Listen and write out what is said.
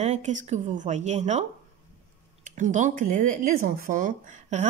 Qu'est-ce que vous voyez هنا? Donc les enfants.